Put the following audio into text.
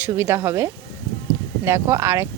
সুবিধা হবে। দেখো আর।